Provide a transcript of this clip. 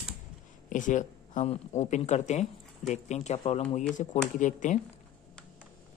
इसे हम ओपन करते हैं, देखते हैं क्या प्रॉब्लम हुई है, इसे खोल के देखते हैं।